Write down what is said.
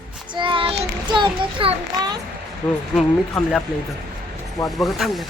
हो, मी थांबले आपल्या इथं, वाट बघत थांबले.